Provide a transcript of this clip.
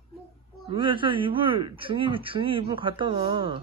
루이야, 저 이불, 준이 이불 갖다 놔.